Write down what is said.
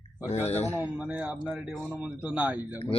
সরকার যখন মানে আপনার এটি অনুমোদিত নাই। যেমন।